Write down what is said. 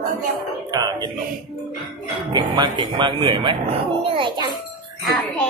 กินนม เก่งมากเก่งมากเหนื่อยไหม เหนื่อยจัง โอเค